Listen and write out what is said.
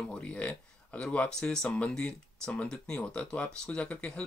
हो रही है, अगर वो आपसे संबंधित नहीं होता तो आप उसको जाकर के हेल्प।